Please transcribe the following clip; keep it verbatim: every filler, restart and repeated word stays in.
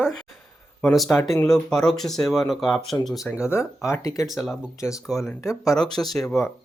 మనం స్టార్టింగ్లో పరోక్ష సేవ అని ఒక ఆప్షన్ చూసాం కదా, ఆ టికెట్స్ ఎలా బుక్ చేసుకోవాలంటే పరోక్ష సేవ.